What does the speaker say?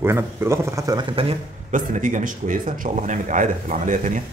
وهنا، بالإضافة لفتحات في أماكن ثانية، بس النتيجة مش كويسة. ان شاء الله هنعمل اعاده في العملية ثانية.